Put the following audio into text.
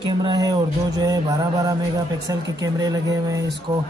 Camera है और दो जो है 12-12 मेगापिक्सल के कैमरे लगे हुए हैं इसको।